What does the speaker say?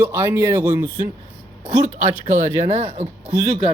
Aynı yere koymuşsun. Kurt aç kalacağına kuzu.